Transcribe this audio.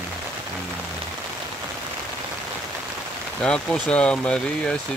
Nako sa Maria.